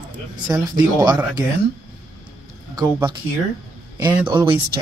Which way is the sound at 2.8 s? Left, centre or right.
Centre.